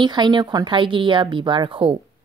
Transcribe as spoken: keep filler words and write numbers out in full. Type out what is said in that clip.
बेनिखायनो खन्थाइगिरिया बिबारखौ।